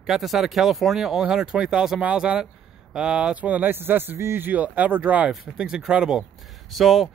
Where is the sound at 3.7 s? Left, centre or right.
Right.